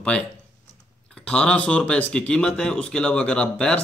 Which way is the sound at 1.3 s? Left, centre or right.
Left.